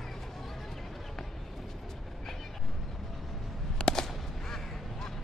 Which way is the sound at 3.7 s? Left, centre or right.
Centre.